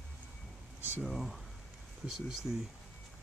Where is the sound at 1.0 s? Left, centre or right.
Centre.